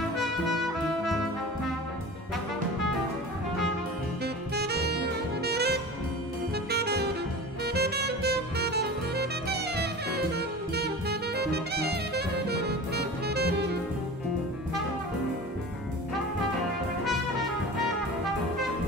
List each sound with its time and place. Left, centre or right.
4.2 s saxophone: right
7.6 s music: right